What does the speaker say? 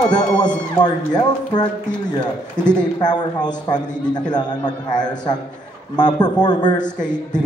That was Marielle Frantilla. Hindi na yung powerhouse family, hindi na kailangan mag-hire sa mga performers kay.